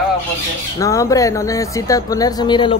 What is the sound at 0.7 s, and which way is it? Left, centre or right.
Speech, centre.